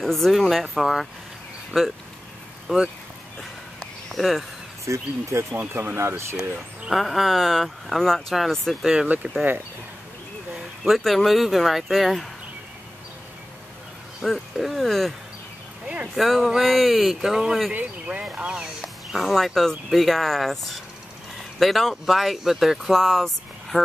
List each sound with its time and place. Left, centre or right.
0.0 s speech: centre
3.8 s a sound: centre
4.8 s speech: right
5.5 s speech: right
5.9 s speech: right
6.9 s speech: centre
9.0 s speech: right
10.8 s speech: centre
14.2 s speech: centre
16.2 s speech: centre
17.7 s speech: right
18.4 s speech: centre
19.1 s speech: centre